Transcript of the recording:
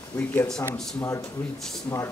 We get some smart grids, smart.